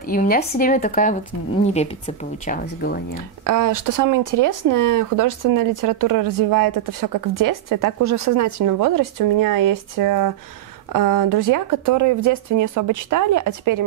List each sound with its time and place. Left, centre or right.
0.0 s speech: centre
3.4 s speech: right